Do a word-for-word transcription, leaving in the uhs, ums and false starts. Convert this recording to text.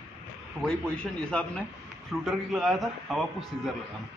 वही पोजीशन जैसा आपने फ्लूटर किक लगाया था, अब आपको सीजर लगाना।